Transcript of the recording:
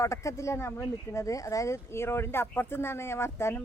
തുടക്കത്തിലാണ് നമ്മൾ നിൽക്കുന്നത്. അതായത് ഈ റോഡിന്റെ അപ്പുറത്തു നിന്നാണ് ഞാൻ വർത്താനം.